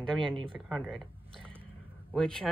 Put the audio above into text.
WNG 600, which